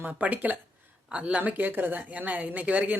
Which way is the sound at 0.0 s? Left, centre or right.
Right.